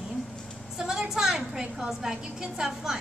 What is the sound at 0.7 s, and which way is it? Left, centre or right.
A woman's voice, centre.